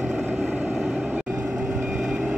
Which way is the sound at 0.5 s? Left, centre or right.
Right.